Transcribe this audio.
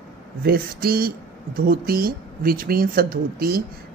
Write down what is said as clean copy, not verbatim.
Vesti dhoti, which means a dhoti.